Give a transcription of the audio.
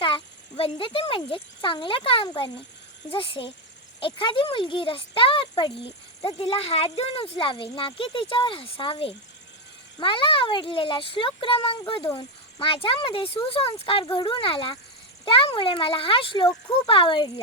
काय वंदते म्हणजे चांगले काम करणे. जसे एखादी मुलगी रस्त्यावर पडली तर तिला हात देऊन उचलावे, ना की तिच्यावर हसावे. मला आवडलेला श्लोक क्रमांक 2 माझ्यामध्ये सुसंस्कार घडून आला, त्यामुळे मला हा श्लोक खूप आवडला.